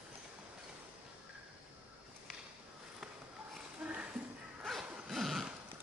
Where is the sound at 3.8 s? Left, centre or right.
Right.